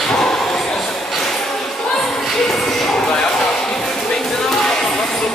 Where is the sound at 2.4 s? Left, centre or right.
Centre.